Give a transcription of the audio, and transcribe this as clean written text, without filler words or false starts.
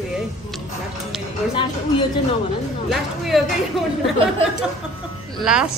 Last उयो चाहिँ नभन नि। लास्ट उयो के? लास्ट।